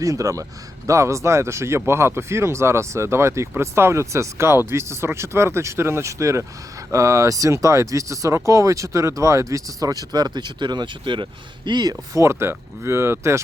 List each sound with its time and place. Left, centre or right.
0.0 s speech: right